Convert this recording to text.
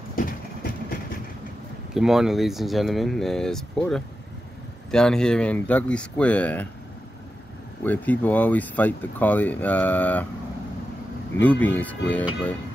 Good morning, ladies and gentlemen. It's Porter down here in Dudley Square, where people always fight to call it Nubian Square, but